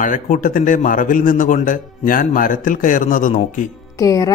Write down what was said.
മഴക്കൂട്ടത്തിന്റെ മറവിൽ നിന്നുകൊണ്ട് ഞാൻ മരത്തിൽ കയറുന്നത് നോക്കി. കേറാ.